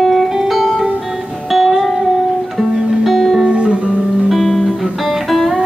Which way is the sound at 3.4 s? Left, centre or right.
Right.